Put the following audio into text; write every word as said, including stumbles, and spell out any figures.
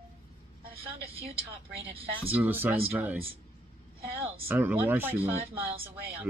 I found a few top-rated fast She's doing the food same thing. restaurants. Hell's I don't know why she won't. one point five miles away on.